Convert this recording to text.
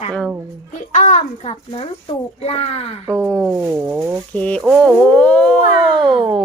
เอา พี่อ้อมกับน้องตุลา โอ้โอเค โอ้โห